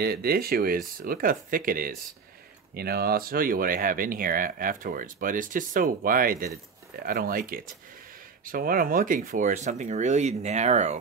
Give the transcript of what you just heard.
The issue is, look how thick it is. You know, I'll show you what I have in here afterwards, but it's just so wide that I don't like it. So what I'm looking for is something really narrow.